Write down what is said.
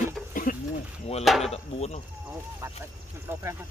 មួយឥឡូវនៅតែ4នោះ អូបាត់ខ្ញុំដូរហ្វ្រេម។